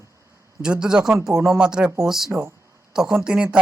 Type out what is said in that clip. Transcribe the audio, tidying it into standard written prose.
যুদ্ধ যখন পূর্ণমাত্রায় পৌঁছল, তখন তিনি।